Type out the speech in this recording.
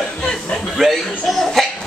Ready? Hey!